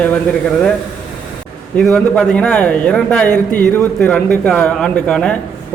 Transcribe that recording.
வந்திருக்கிறது. இது வந்து பார்த்திங்கன்னா 2022 ஆண்டுக்கான.